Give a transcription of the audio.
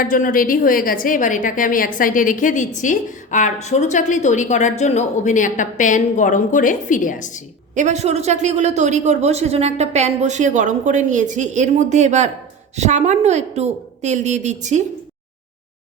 জন্য রেডি হয়ে গেছে। এবার এটাকে আমি এক সাইডে রেখে দিচ্ছি। আর সরু চাকলি তৈরি করার জন্য ওভেনে একটা প্যান গরম করে ফিরে আসছি। এবার সরু চাকলিগুলো তৈরি করব, সেজন্য একটা প্যান বসিয়ে গরম করে নিয়েছি। এর মধ্যে এবার সামান্য একটু তেল দিয়ে দিচ্ছি।